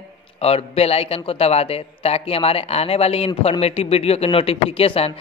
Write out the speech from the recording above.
और bell icon को दबा दें ताकि हमारे आने वाली इन्फॉर्मेटिव वीडियो के नोटिफिकेशन।